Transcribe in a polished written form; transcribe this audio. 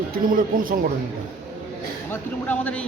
তৃণমূলের কোন সংগঠন এটা? আমার তৃণমূল আমাদের এই।